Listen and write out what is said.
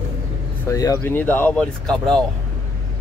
Isso aí é a Avenida Álvares Cabral.